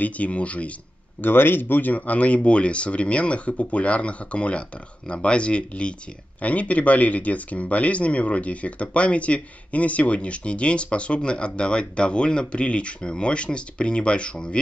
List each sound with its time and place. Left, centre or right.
0.0 s speech: left
1.2 s speech: left; by 14.6 s centre